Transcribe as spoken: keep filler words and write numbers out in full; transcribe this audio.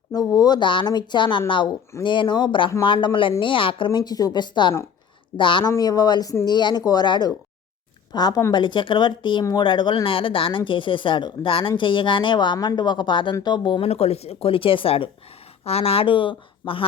నువ్వు దానమిచ్చానన్నావు. నేను బ్రహ్మాండములన్నీ ఆక్రమించి చూపిస్తాను. దానం ఇవ్వవలసింది అని కోరాడు. పాపం బలిచక్రవర్తి మూడు అడుగుల నేల దానం చేసేశాడు. దానం చెయ్యగానే వామనుడు ఒక పాదంతో భూమిని కొలిచి కొలిచేశాడు. ఆనాడు మహా.